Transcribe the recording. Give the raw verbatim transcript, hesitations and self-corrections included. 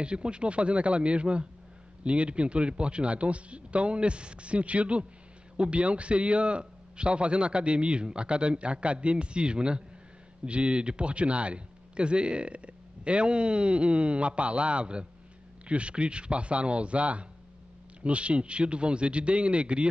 E continuou fazendo aquela mesma linha de pintura de Portinari. Então, então nesse sentido, o Bianco seria, estava fazendo academismo, academ, academicismo, né, de, de Portinari. Quer dizer, é um, uma palavra que os críticos passaram a usar no sentido, vamos dizer, de denegrir.